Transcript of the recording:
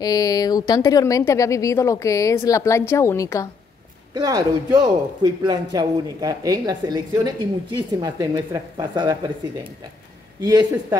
Usted anteriormente había vivido lo que es la plancha única. Claro, yo fui plancha única en las elecciones y muchísimas de nuestras pasadas presidentas. Y eso está.